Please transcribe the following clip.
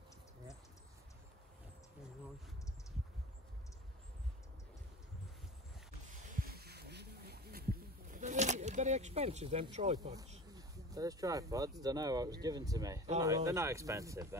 Yeah. Very, very expensive, them tripods. Those tripods, don't know what was given to me. They're not expensive.